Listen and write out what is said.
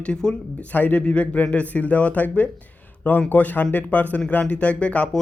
ফুল, সাইডে বিবেক ব্র্যান্ডের সিল দেওয়া থাকবে। রং কস 100% গ্যারান্টি থাকবে। কাপড়।